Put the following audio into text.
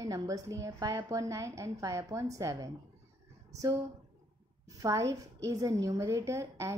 Numbers लिए हैं 5/9 and 5/7। So 5 is a numerator and